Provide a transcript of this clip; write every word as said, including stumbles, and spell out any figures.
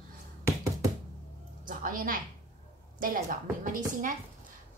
Giỏ như thế này. Đây là giỏ mình mang đi xin đấy.